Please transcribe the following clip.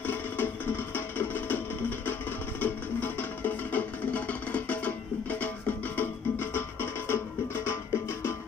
(no speech)